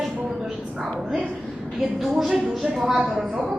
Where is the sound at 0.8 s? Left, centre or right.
Centre.